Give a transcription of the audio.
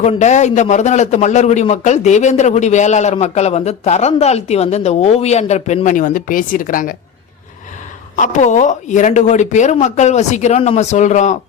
கொண்ட இந்த மருதநிலத்து மல்லர்குடி மக்கள் தேவேந்திரகுடி வேளாளர் மக்களை வந்து தரந்தாழ்த்தி வந்து இந்த ஓவியான்ற பெண்மணி வந்து பேசியிருக்கிறாங்க. அப்போது 2 கோடி பேர் மக்கள் வசிக்கிறோம்னு நம்ம சொல்கிறோம்.